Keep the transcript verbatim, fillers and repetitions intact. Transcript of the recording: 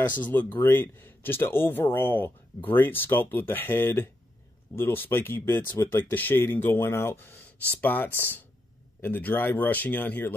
Look great. Just an overall great sculpt with the head, little spiky bits with like the shading going out, spots, and the dry brushing on here.